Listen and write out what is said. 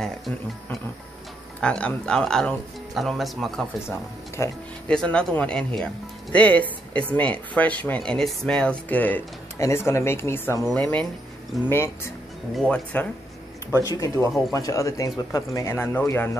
That. I don't mess with my comfort zone. Okay. There's another one in here. This is mint, fresh mint, and it smells good. And it's gonna make me some lemon mint water. But you can do a whole bunch of other things with peppermint, and I know y'all know.